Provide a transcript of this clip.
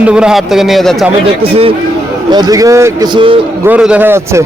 হাট থেকে নিয়ে যাচ্ছে। আমি দেখতেছি এদিকে কিছু গরু দেখা যাচ্ছে।